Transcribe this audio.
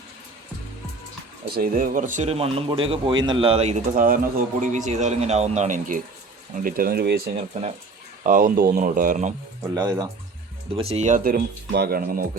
പക്ഷേ ഇത് കുറച്ചൊരു മണ്ണും പൊടിയൊക്കെ പോയി എന്നല്ലാതെ ഇതിപ്പോൾ സാധാരണ സോപ്പ് പൊടി ഉപയോഗിച്ച് ചെയ്താലും ഇങ്ങനെ ആവുന്നതാണ് എനിക്ക്. ഡിറ്റർജൻറ്റ് ഉപയോഗിച്ച് കഴിഞ്ഞാൽ തന്നെ ആവും തോന്നുന്നു കേട്ടോ. കാരണം വല്ലാതെ ഇതാ ഇതിപ്പോൾ ചെയ്യാത്തൊരു ഭാഗമാണ്. നോക്ക്.